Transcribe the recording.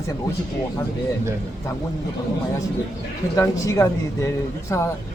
오시고 하는데 네. 장군님도 방문 많이 하시고 현장 시간이 될 육사.